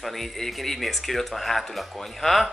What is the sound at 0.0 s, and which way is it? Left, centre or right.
Speech, centre.